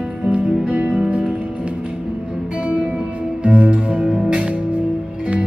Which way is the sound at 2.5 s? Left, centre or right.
Right.